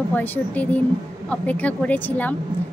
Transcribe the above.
65 দিন অপেক্ষা করেছিলাম।